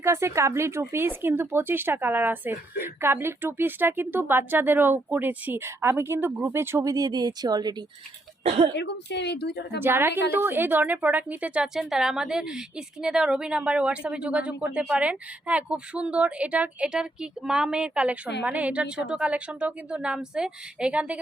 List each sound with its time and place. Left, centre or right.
0.0 s speech: right
6.8 s speech: right
9.8 s speech: right
11.6 s a woman's voice: centre